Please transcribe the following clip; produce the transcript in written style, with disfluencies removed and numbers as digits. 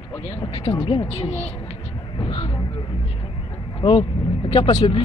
Oh putain, on est bien là-dessus. Oh, à quelle heure passe le bus?